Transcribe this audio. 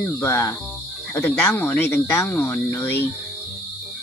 Ba? O tangtangon, oy, tangtangon, oy.